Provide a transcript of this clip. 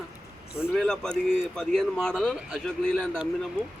2015 model Ashok Leyland అమ్మినాము.